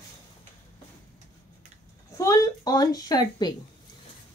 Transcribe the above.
Full on shirt पे।